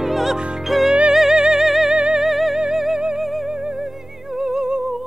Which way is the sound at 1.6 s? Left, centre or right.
Centre.